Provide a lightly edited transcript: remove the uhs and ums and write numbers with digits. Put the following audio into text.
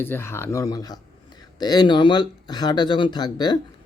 যে হা, নর্মাল হা। তো এই নর্মাল হাটা যখন থাকবে।